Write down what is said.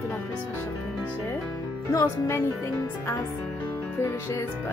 Do my Christmas shopping this year. Not as many things as previous years, but